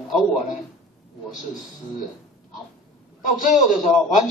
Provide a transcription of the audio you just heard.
而我呢，我是诗人。好，到最后的时候，完。